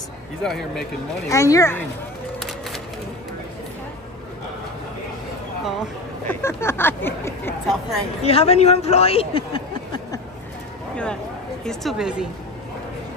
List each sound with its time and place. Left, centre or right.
0.4 s a woman's voice: centre
1.3 s speech: centre
6.2 s speech: centre
8.2 s a man's voice: left
11.6 s a woman's voice: centre